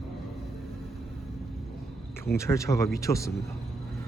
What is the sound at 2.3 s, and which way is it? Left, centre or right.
Speech, centre.